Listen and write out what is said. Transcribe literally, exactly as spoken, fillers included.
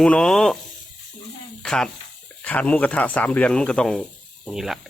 เนาะ ขาดขาดหมูกระทะสามเดือนมันก็ต้องนี่แหละ